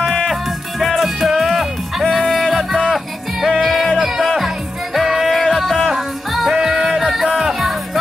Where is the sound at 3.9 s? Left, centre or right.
Centre.